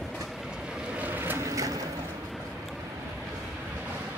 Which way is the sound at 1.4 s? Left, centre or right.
Right.